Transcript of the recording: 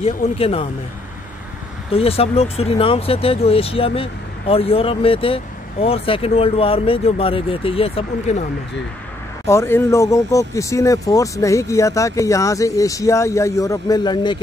ये उनके नाम है। तो ये सब लोग सूरीनाम से थे जो एशिया में और यूरोप में थे और second world war में जो मारे गए थे, ये सब उनके नाम है। जी। और इन लोगों को किसी ने फोर्स नहीं किया था कि यहाँ से एशिया या यूरोप में लड़ने के।